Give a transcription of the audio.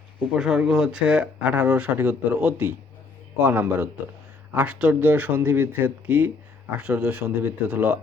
উপসর্গ হচ্ছে 18 সঠিক উত্তর অতি, ক নাম্বার উত্তর। আশ্চর্য সন্ধিবিচ্ছেদ কি? আশ্চর্য সন্ধিবিচ্ছেদ হলো